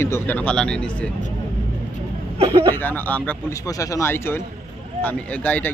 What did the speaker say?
কিন্তু কেন ফালানি নিছে। এখানে আমরা পুলিশ প্রশাসন আইছইন, আমি এই গাড়িটা।